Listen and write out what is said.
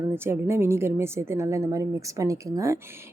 இருந்துச்சு அப்படின்னா வினிகருமே சேர்த்து நல்லா இந்த மாதிரி மிக்ஸ் பண்ணிக்கோங்க.